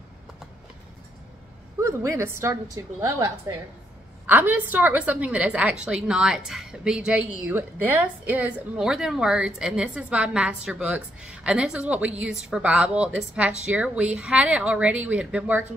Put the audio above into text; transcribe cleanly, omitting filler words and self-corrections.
Ooh, the wind is starting to blow out there. I'm going to start with something that is actually not BJU. This is More Than Words, and this is by Master Books, and this is what we used for Bible this past year. We had it already. We had been working